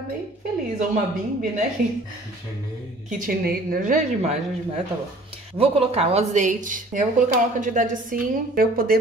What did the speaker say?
Bem feliz. Ou uma Bimby, né? KitchenAid. KitchenAid, né? Já é demais, tá bom. Vou colocar o azeite. Eu vou colocar uma quantidade assim pra eu poder